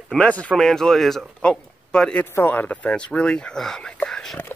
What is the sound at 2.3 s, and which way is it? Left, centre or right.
A man's voice, left.